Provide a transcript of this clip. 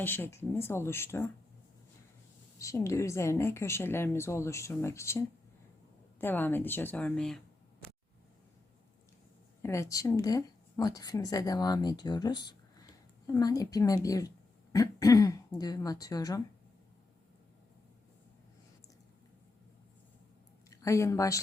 Şeklimiz oluştu. Şimdi üzerine köşelerimizi oluşturmak için devam edeceğiz örmeye. Evet, şimdi motifimize devam ediyoruz. Hemen ipime bir düğüm atıyorum. Ayın